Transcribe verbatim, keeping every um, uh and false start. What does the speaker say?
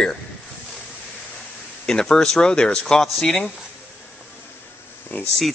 In the first row, there is cloth seating. The seats